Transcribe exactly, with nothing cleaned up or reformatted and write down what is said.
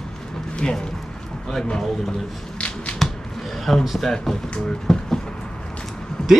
Yeah, I like my older lift. I haven't stacked like toward.